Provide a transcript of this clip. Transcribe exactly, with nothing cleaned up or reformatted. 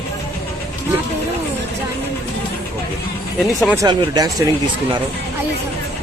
నా పేరు జాన్వి. ఓకే, ఎన్ని సంవత్సరాలు మీరు డ్యాన్స్ ట్రైనింగ్ తీసుకున్నారు? ఐదు సంవత్సరాలు.